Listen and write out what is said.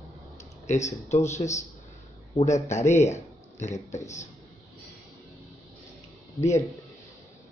Es entonces una tarea de la empresa. Bien.